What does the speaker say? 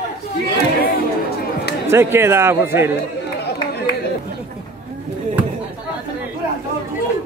Se queda Fusil.